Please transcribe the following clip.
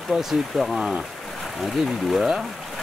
Passer par un dévidoir.